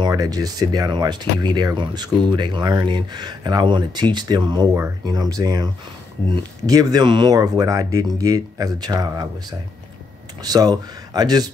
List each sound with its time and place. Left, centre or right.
0.0 s speech: centre